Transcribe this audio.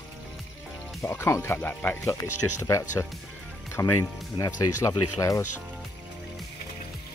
But I can't cut that back. Look, it's just about to come in and have these lovely flowers.